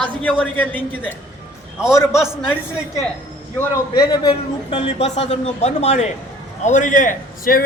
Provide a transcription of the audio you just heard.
ಖಾಸಗಿಯವರಿಗೆ link ಇದೆ. ಅವರು bus ನಡೆಸಲಿಕ್ಕೆ ಇವರು ಬೇರೆ ಬೇರೆ ರೂಟ್ನಲ್ಲಿ ಬಸ್ ಅದನ್ನು ಬಂದ್ ಮಾಡಿ ಅವರಿಗೆ ಸೇವೆ.